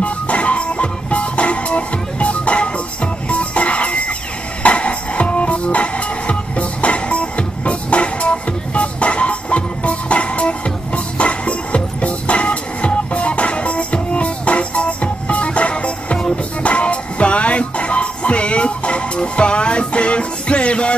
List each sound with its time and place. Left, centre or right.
0.0 s music: left